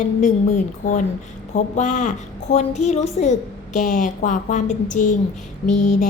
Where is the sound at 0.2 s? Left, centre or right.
Left.